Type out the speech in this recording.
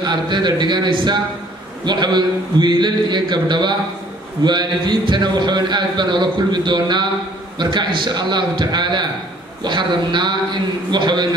Ardayda dhiganaysa waxaweyn wiilal iyo gabdhaba, waalidiintana waxaweyn aad baan oola kulmi doonaa. Marka insha Allahu tacaala waxaan rabnaa in waxaweyn.